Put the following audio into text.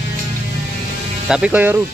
Tapi kaya.